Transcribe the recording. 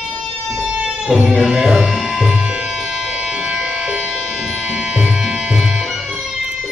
Combing her hair.